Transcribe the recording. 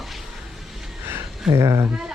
Ayan.